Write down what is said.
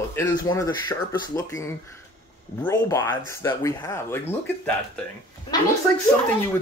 It is one of the sharpest looking robots that we have. Like, look at that thing. It looks like something you would